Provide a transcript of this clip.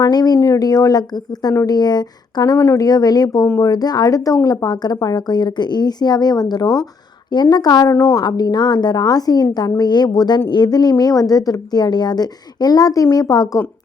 மனைவியினுடையோ இல்லை தன்னுடைய கணவனுடையோ வெளியே போகும்பொழுது அடுத்தவங்கள பார்க்குற பழக்கம் இருக்குது, ஈஸியாகவே வந்துடும். என்ன காரணம் அப்படின்னா அந்த ராசியின் தன்மையே புதன் எதுலேயுமே வந்து திருப்தி அடையாது, எல்லாத்தையுமே பார்க்கும்.